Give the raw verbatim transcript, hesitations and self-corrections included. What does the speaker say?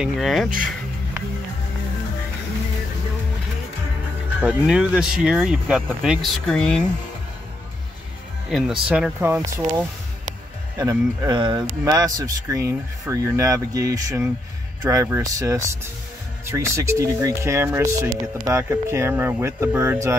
Ranch. But new this year, you've got the big screen in the center console and a, a massive screen for your navigation, driver assist, three sixty degree cameras, so you get the backup camera with the bird's eye.